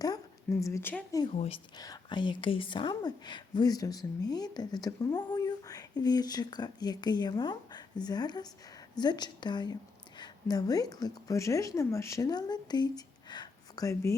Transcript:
Надзвичайний гость, а який саме, ви зрозумієте за допомогою віршика, який я вам зараз зачитаю. На виклик пожежна машина летить. В кабіні.